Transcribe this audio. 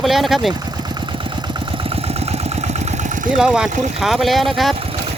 ไปแล้วนะครับนี่ ที่เราหว่านปูนขาวไปแล้วนะครับ